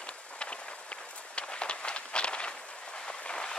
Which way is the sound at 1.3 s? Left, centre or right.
Left.